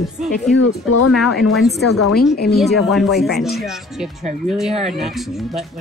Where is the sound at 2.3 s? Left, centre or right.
Left.